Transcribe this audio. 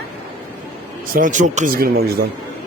Sana çok kızgınım o yüzden.